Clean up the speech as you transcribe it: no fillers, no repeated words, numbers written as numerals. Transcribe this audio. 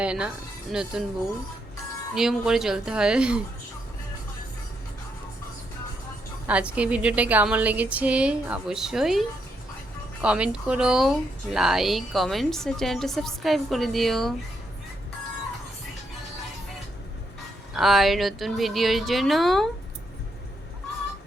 না, নতুন বউ, নিয়ম করে চলতে হয়। আজকে ভিডিওটা কেমন লেগেছে অবশ্যই কমেন্ট করো, লাইক কমেন্টস, চ্যানেলটা সাবস্ক্রাইব করে দিও। আর নতুন ভিডিওর জন্য।